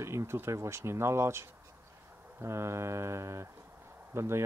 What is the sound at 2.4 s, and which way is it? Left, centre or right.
Speech, right.